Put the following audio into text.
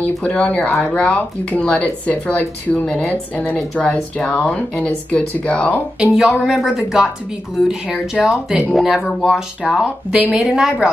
You put it on your eyebrow, you can let it sit for like 2 minutes and then it dries down and is good to go. And y'all remember the Got2b Glued hair gel that never washed out? They made an eyebrow